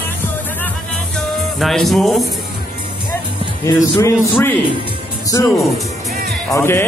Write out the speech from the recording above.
Nice move. In the screen, 3, 2. Okay.